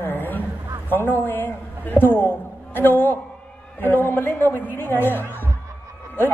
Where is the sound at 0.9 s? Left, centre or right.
Left.